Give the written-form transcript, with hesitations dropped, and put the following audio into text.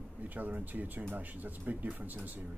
each other in Tier 2 nations. That's a big difference in a series.